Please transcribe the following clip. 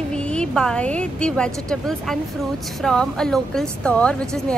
We buy the vegetables and fruits from a local store which is near.